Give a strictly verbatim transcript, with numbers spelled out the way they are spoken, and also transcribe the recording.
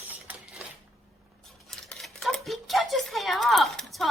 좀 비켜주세요. 저.